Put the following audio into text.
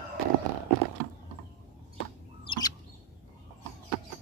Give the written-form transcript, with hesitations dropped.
(no speech)